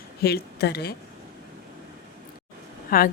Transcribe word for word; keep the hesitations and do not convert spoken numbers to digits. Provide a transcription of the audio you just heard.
ಹೇಳ್ತಾರೆ. ಹಾಗೆ.